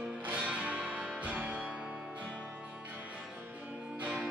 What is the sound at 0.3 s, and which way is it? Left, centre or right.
Music, right.